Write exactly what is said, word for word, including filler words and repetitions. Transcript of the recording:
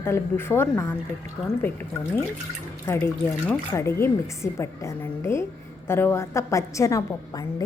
Before నానబెట్టుకొని పెట్టుకొని కడిగాను. కడిగి మిక్సీ పట్టానండి. తర్వాత పచ్చెనపప్పు అండి.